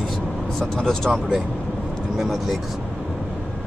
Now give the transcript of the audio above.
It's a thunderstorm today in Mammoth Lakes.